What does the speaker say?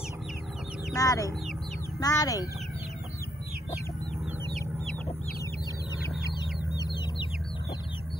Maddie. Maddie.